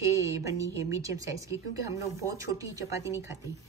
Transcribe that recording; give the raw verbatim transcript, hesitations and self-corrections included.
बनी है medium size की, क्योंकि हम लोग बहुत छोटी चपाती नहीं खाते।